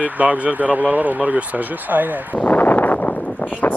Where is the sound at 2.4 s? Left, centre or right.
Left.